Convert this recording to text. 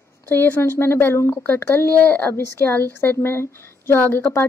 तो ये फ्रेंड्स मैंने बैलून को कट कर लिया है। अब इसके आगे की साइड में जो आगे का पार्ट।